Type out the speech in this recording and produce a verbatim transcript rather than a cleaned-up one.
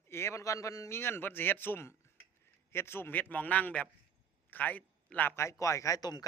เอ๋เพิ่นก่อนเพิ่นมีเงินเพิ่นสิเฮ็ดซุ้ม เฮ็ดซุ้มเฮ็ดหม่องนั่งแบบ ขายลาบขายก้อยขายต้ม